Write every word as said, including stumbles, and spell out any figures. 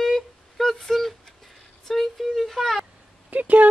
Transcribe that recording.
Got some something for you to have. Good girl.